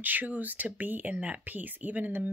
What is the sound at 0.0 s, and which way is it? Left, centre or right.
Speech, right.